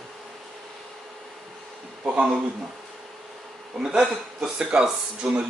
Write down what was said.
Погано видно. Пам'ятаєте товстяка з Джона?